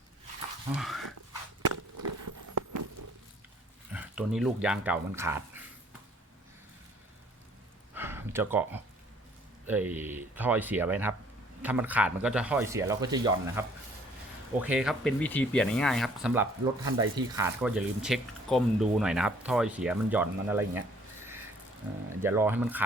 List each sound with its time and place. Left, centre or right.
0.8 s dog: centre
1.6 s walk: right
3.9 s speech: centre
7.9 s a sound: centre
9.6 s speech: centre
22.2 s speech: centre